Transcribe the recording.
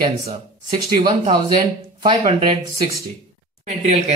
Cancer 61,560. Endometrial.